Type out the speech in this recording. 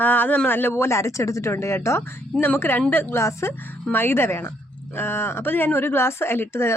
അത് നമ്മൾ നല്ലപോലെ അരച്ചെടുത്തിട്ടുണ്ട് കേട്ടോ. ഇനി നമുക്ക് 2 ഗ്ലാസ് മൈദ വേണം. അപ്പോൾ ഞാൻ 1 ഗ്ലാസ് അതിലിട്ടത്.